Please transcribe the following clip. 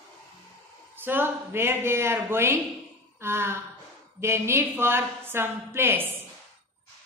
So where they are going, they need for some place.